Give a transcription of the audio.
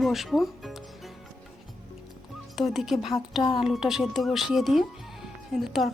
বসবো। তো ওদিকে ভাতটা আলুটা সেদ্ধ বসিয়ে দিয়ে কিন্তু।